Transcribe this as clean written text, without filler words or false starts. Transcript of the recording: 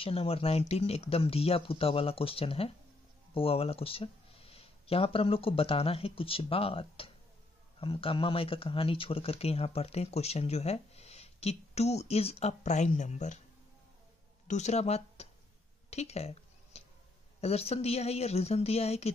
Question number 19 एकदम धिया पुता वाला क्वेश्चन है, बउआ वाला क्वेश्चन। यहाँ पर हम लोग को बताना है कुछ बात। हम अम्मा माई का कहानी छोड़ करके यहाँ पढ़ते हैं। क्वेश्चन जो है कि 2 is a prime number. दूसरा बात, ठीक है, असर्शन दिया है या रीजन दिया है कि।